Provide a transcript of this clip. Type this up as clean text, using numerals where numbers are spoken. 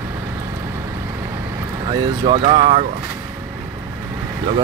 Aí eles jogam água. Joga.